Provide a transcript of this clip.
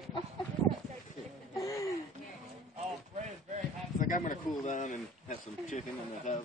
It's like I'm gonna cool down and have some chicken in the tub.